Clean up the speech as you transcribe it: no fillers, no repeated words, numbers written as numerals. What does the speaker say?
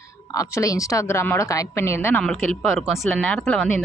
ஆக்சுவலாக இன்ஸ்டாகிராமோட கனெக்ட் பண்ணியிருந்தால் நம்மளுக்கு ஹெல்ப்பாக இருக்கும். சில நேரத்தில் வந்து இந்த.